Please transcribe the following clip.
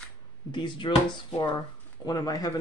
These drills for one of my Heaven.